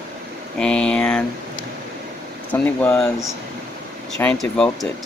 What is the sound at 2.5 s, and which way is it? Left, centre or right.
Speech, centre.